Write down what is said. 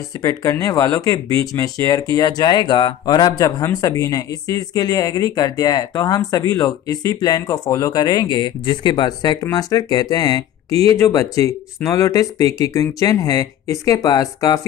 Participate करने वालों के बीच में शेयर किया जाएगा। और अब जब हम सभी ने इस चीज के लिए एग्री कर दिया है तो हम सभी लोग इसी प्लान को फॉलो करेंगे। जिसके बाद सेक्ट मास्टर कहते हैं कि ये जो बच्ची snow lotus peak की क्विंग चेन है, इसके पास काफी